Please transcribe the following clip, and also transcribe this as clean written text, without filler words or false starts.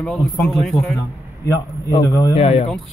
Ontvankelijk voor gedaan. Ja, eerder wel, ja.